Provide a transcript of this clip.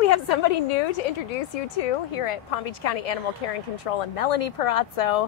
We have somebody new to introduce you to here at Palm Beach County Animal Care and Control, and Melanie Perazzo.